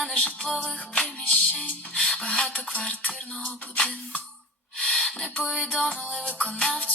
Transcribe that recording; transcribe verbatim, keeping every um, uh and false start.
Нежитлових приміщень багатоквартирного будинку. Не повідомили виконавцю.